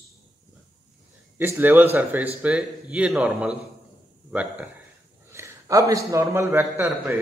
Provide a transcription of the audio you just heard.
इस level surface पे ये नॉर्मल वेक्टर है। अब इस नॉर्मल वेक्टर पे।